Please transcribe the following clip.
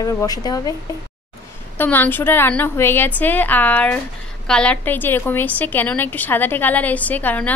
এবার বসাতে হবে। তো মাংসটা রান্না হয়ে গেছে, আর কালারটাই যে এরকম এসছে, কেননা একটু সাদাটে কালার এসছে, কারণ।